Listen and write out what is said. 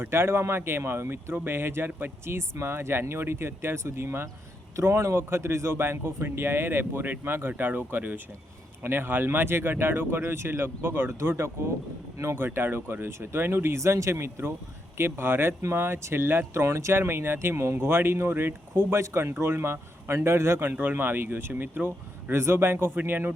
ઘટાડવામાં કેમ આવે? મિત્રો, 2025માં જાન્યુઆરીથી અત્યાર સુધીમાં ત્રણ વખત reserve bank of ઇન્ડિયાએ રેપો રેટમાં ઘટાડો કર્યો છે અને હાલમાં જે ઘટાડો કર્યો છે, લગભગ અડધો ટકોનો ઘટાડો કર્યો છે. તો એનું રીઝન છે મિત્રો, કે ભારતમાં છેલ્લા 3-4 મહિનાથી મોંઘવારીનો રેટ ખૂબ જ કંટ્રોલમાં, અંડર the કંટ્રોલમાં આવી ગયો છે. મિત્રો, reserve bank of ઇન્ડિયાનું